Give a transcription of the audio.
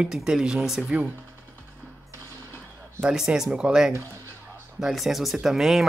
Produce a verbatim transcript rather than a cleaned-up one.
Muita inteligência, viu? Dá licença, meu colega. Dá licença você também.